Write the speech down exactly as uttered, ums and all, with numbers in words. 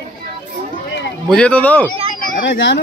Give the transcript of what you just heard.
मुझे तो दो। अरे जानो।